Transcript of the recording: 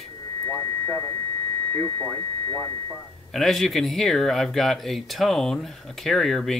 17, 2.15. And as you can hear, I've got a tone, a carrier being